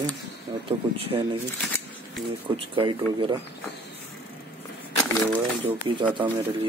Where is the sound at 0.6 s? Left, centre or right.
Right.